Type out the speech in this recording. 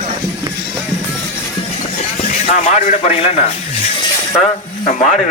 மாடு விட போறீங்களா? மாடு.